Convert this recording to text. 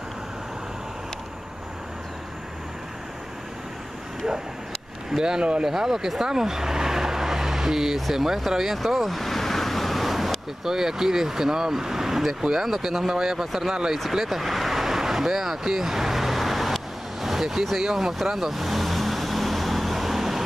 Vean lo alejado que estamos y se muestra bien todo. Estoy aquí descuidando que no me vaya a pasar nada la bicicleta. Vean aquí. Y aquí seguimos mostrando.